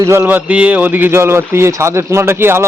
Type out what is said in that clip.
জল বাতিয়ে ওদিকে জল বাতিয়ে ছাদের কোনাটা কি আলো।